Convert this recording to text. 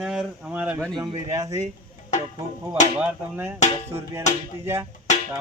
અમારા વિક્રમભાઈ રહ્યા છે, તો ખૂબ ખૂબ આભાર તમને, 200 રૂપિયા જીતી ગયા.